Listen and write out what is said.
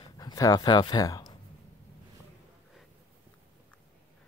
Pow, pow, pow.